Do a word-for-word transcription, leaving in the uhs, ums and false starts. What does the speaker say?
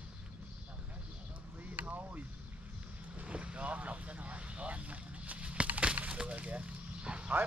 Đi thôi. Được rồi kìa.